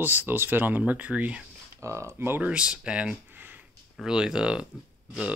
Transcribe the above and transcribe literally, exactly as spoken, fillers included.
Those fit on the Mercury uh, motors, and really the the